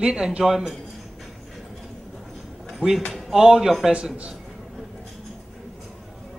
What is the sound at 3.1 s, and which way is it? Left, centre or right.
Speech, centre.